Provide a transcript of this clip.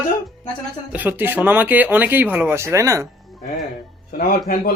তো সত্যি সোনামাকে অনেকেই ভালোবাসে, তাই না? হ্যাঁ, সোনামার ফ্যান।